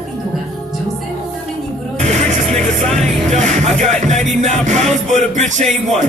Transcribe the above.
The richest niggas I ain't dumb. I got 99 problems, but a bitch ain't one.